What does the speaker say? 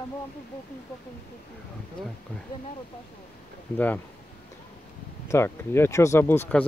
Вот такой. Да. Так, я что забыл сказать.